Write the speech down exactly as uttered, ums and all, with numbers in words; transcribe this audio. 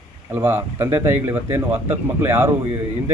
ಅಲ್ವಾ? ತಂದೆ ತಾಯಿಗಳು ಇವತ್ತೇನು ಹತ್ತತ್ತು ಮಕ್ಕಳು ಯಾರು ಹಿಂದೆ.